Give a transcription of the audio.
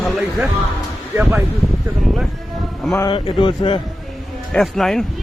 ভাল লাগিছে। ইয়াৰ পৰা আহিছোঁ ষ্টেচনলৈ। আমাৰ এইটো হৈছে S9।